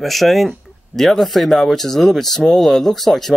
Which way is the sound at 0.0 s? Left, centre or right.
Centre.